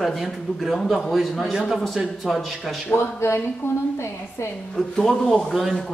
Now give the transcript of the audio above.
Para dentro do grão do arroz. Não adianta você só descascar. O orgânico não tem, é sêmen. Todo orgânico.